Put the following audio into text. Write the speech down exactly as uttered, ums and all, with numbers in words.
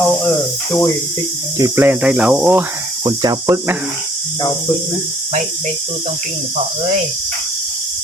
เออช่วยติด ជួយប្លែនតៃឡៅអូកូនចៅពឹកណា เจ้าปึกนะ ไม่ไม่ตู้ต้องปิ้งพอเอ้ย